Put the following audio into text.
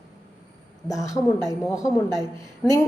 ദാഹമുണ്ടായി, മോഹമുണ്ടായി.